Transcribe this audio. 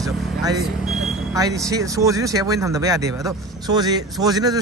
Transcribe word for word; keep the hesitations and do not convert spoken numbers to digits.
ꯍꯥꯏꯗꯤ ꯍꯥꯏꯗꯤ ꯁꯤ ꯁꯣꯁꯤꯁꯨ ꯁꯦꯞ ꯑꯣꯏꯅ ꯊꯝꯗꯕ ꯌꯥꯗꯦꯕ। ꯑꯗꯣ ꯁꯣꯁꯤ ꯁꯣꯁꯤꯅꯁꯨ।